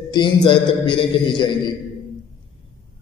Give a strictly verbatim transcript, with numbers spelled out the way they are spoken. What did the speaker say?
तीन ज़ायद तकबीरें कही जाएंगी।